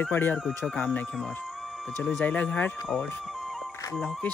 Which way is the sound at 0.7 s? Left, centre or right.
Left.